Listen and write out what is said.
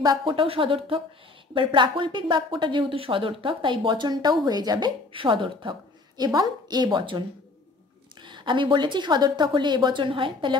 বাক্যটাও সদর্থক। এবার প্রাকল্পিক বাক্যটা যেহেতু সদর্থক, তাই বচনটাও হয়ে যাবে সদর্থক এবং এ বচন। আমি বলেছি সদর্থক হলে এ বচন হয়, তাহলে।